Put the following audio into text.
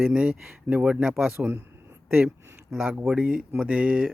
बेणे निवडण्यापासून ते लागवडीमध्ये.